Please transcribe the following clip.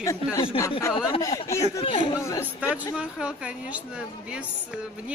Тадж-Махалом. Тадж-Махал, конечно, вне.